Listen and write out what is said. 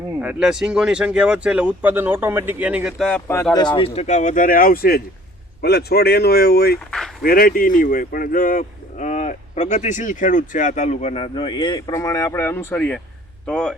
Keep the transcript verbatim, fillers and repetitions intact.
એટલે સિંગોની સંખ્યા વધશે એટલે ઉત્પાદન ઓટોમેટિક એની કરતાં પાંચ દસ વીસ ટકા વધારે આવશે જ. ભલે છોડ એનો એ હોય, વેરાયટી એની હોય, પણ જો અ, પ્રગતિશીલ ખેડૂત છે આ તાલુકાના, જો એ પ્રમાણે આપણે અનુસરીએ તો.